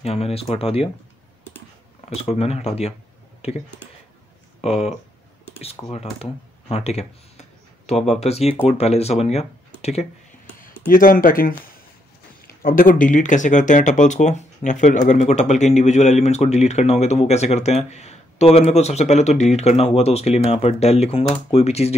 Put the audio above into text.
यहाँ मैंने इसको हटा दिया, इसको भी मैंने हटा दिया, ठीक है। इसको हटाता हूँ, हाँ ठीक है। तो अब वापस ये कोड पहले जैसा बन गया, ठीक है। ये था अनपैकिंग। अब देखो डिलीट कैसे करते हैं टपल्स को, या फिर अगर मेरे को टपल के इंडिविजुअल एलिमेंट्स को डिलीट करना होगा तो वो कैसे करते हैं। तो अगर मेरे को सबसे पहले तो डिलीट करना हुआ तो उसके लिए मैं यहाँ पर डेल लिखूंगा, कोई भी चीज़।